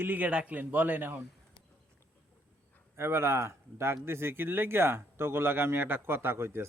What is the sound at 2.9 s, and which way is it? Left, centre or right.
Speech, right.